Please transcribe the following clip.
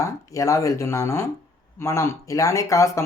ఎలా వెళ్తున్నానో. మనం ఇలానే కాస్త.